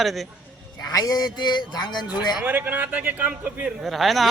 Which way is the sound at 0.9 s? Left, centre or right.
Left.